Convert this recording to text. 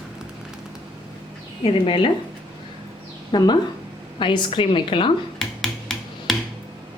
இது மேலே நம்ம ஐஸ்கிரீம் வைக்கலாம்.